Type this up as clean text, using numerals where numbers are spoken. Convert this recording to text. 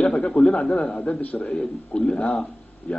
كلنا عندنا العادات الشرقية دي كلنا.